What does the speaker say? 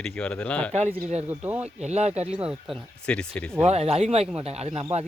செடிக்கு வரதெல்லாம் தக்காளி செடியில் இருக்கட்டும், எல்லா காட்டிலையுமே அதை வைப்பாங்க. சரி சரி. அது அதிகமாக வைக்க மாட்டாங்க. அது நம்ம.